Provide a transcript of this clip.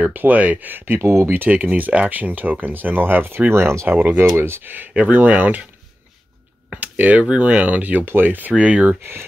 Play, people will be taking these action tokens, and they'll have 3 rounds. How it'll go is every round you'll play 3 of your